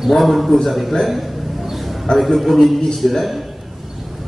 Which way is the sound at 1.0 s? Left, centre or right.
Centre.